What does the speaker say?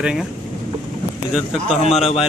करेंगे। इधर तक तो हमारा वायर।